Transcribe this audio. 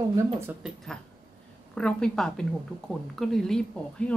ลงและหมดสติค่ะ เพราะพี่ปาเป็นห่วงทุกคนก็เลยรีบบอกให้